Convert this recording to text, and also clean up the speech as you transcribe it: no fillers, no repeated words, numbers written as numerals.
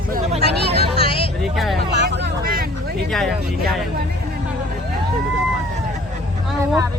อันนี้ก็ใคร ดีใจยังดีใจยังดีใจยัง เอา